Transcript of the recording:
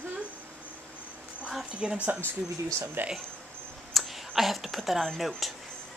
We'll have to get him something Scooby-Doo someday. I have to put that on a note.